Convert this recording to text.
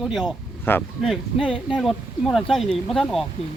ตัวเดียว ครับ เลขในรถมอเตอร์ไซค์นี่บ่ทันออกนี่